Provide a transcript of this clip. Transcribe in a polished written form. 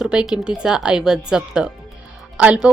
रुपये किमतीचा ऐवज जप्त. अल्प.